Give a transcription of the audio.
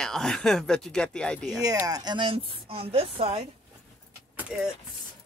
But you get the idea. Yeah, and then on this side, it's